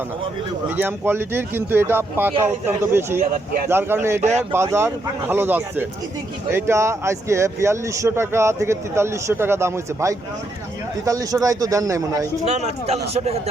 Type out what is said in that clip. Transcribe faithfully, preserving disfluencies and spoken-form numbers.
না, মিডিয়াম কোয়ালিটির, কিন্তু এটা পাকা অত্যন্ত বেশি, যার কারণে এটার বাজার ভালো যাচ্ছে। এটা আজকে বিয়াল্লিশশো টাকা থেকে তেতাল্লিশশো টাকা দাম হয়েছে। ভাই, তেতাল্লিশশো টাকায় তো দেন নাই মনে হয়। না না, তেতাল্লিশশো টাকা।